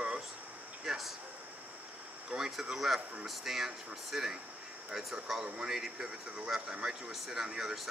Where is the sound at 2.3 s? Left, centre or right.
Centre.